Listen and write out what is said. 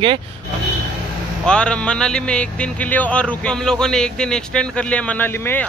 और मनाली में एक दिन के लिए और रुके। हम लोगों ने एक दिन एक्सटेंड कर लिया मनाली में।